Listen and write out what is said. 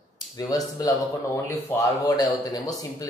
Reversible అవ్వకుండా only forward అవుతేనేమో simple.